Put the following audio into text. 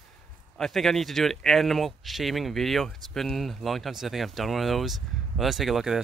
I think I need to do an animal shaming video. It's been a long time since I think I've done one of those. Well, let's take a look at this.